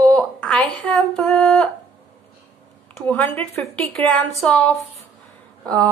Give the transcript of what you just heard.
So I have 250 grams of